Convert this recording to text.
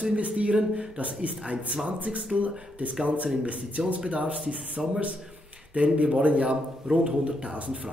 Investieren. Das ist ein Zwanzigstel des ganzen Investitionsbedarfs dieses Sommers, denn wir wollen ja rund 100.000 Franken.